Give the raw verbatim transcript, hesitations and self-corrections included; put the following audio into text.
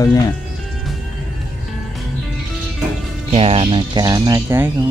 Nha. Cà nè, cà nay trái con.